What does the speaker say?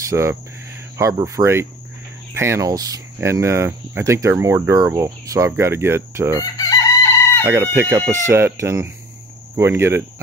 Harbor Freight panels, and I think they're more durable. So I've got to get, I got to pick up a set and go ahead and get it.